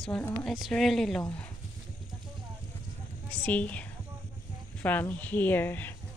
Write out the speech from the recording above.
This one, oh, it's really long. See, from here.